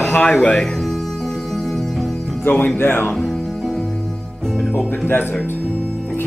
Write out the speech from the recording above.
Highway going down an open desert.